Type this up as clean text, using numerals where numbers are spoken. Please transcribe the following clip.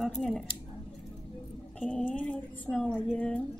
អស់គ្នានេះ OK ហើយស្នូលរបស់យើង។